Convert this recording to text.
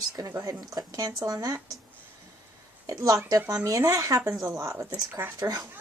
Just going to go ahead and click cancel on that. It locked up on me, and that happens a lot with this Craftroom.